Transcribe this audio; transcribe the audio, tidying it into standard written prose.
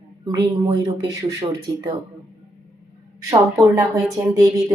মৃন্ময়ী রূপে সুসজ্জিত। সম্পূর্ণা হয়েছেন দেবী।